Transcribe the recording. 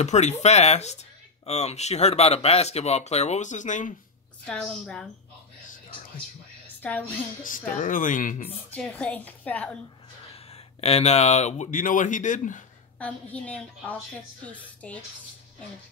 Pretty fast. She heard about a basketball player. What was his name? Sterling Brown. Sterling Brown. Sterling. Sterling Brown. And do you know what he did? He named all 50 states in